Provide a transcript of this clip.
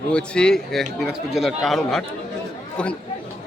রয়েছে দিনাজপুর জেলার কাহারোল হাট। ওখানে।